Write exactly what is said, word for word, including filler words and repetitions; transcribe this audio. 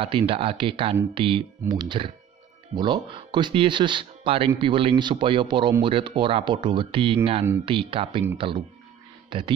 Katindakake kanthi munjer. Mula Gusti Yesus paring piweling supaya para murid ora padha wedi nganti kaping telu. Dadi.